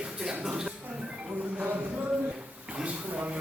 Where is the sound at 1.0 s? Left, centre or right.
Right.